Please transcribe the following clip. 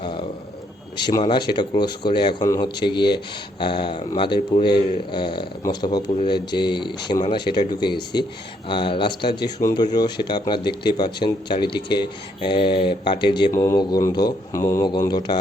সীমানা সেটা ক্রস করে এখন হচ্ছে গিয়ে মাদারীপুরের মোস্তফাপুরের যে সীমানা সেটা ঢুকে গেছি। আর রাস্তার যে সৌন্দর্য সেটা আপনারা দেখতেই পাচ্ছেন, চারিদিকে পাটের যে মোমো গন্ধটা।